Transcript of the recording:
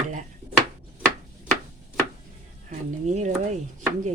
ละ หั่นอย่างนี้เลย ชิ้นใ